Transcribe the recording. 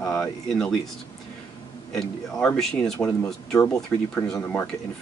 in the least. And our machine is one of the most durable 3D printers on the market. In